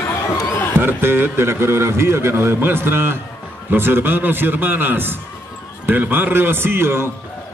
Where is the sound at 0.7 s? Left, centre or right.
Right.